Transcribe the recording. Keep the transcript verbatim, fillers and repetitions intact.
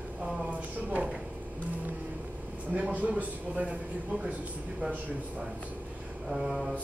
А, Щодо м, неможливості подання таких доказів в суді першої інстанції. Е,